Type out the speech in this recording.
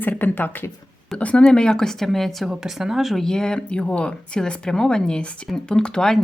Пентаклів. Основними якостями цього персонажу є його цілеспрямованість, пунктуальність.